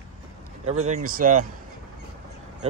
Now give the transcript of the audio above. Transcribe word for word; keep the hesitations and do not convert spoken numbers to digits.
Everything's, uh,